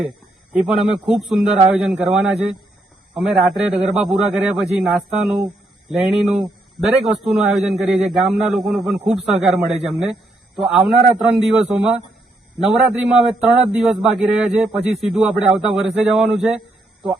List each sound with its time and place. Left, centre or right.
0.0 s a man's voice: centre